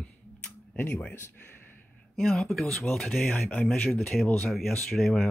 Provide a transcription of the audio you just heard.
Anyways, you know, I hope it goes well today. I measured the tables out yesterday when I